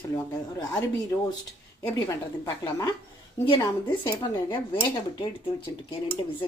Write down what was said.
சொல்லுவாங்க. ஒரு அரபி ரோஸ்ட் எப்படி பண்ணுறதுன்னு பார்க்கலாமா? இங்கே நான் வந்து சேப்பங்கிழங்க வேக விட்டு எடுத்து வச்சுட்டுருக்கேன். 2 விசில்.